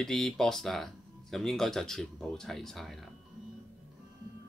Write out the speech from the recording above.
啲 box 啦，咁應該就全部齊晒啦。